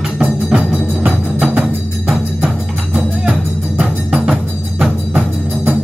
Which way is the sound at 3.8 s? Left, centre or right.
Right.